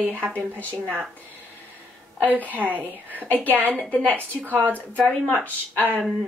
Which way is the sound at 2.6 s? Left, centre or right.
Right.